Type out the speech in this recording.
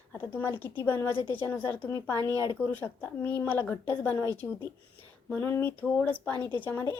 आता तुम्हाला किती बनवायचं त्याच्यानुसार तुम्ही पाणी ॲड करू शकता. मला घट्टच बनवायची होती म्हणून मी थोडंच पाणी त्याच्यामध्ये.